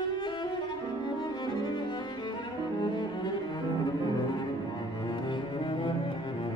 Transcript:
(no speech)